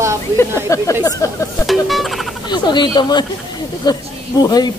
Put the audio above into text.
Baboy na ibigay sa Nakita mo, buhay.